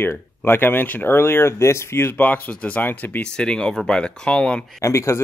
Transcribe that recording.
Like I mentioned earlier, this fuse box was designed to be sitting over by the column, and because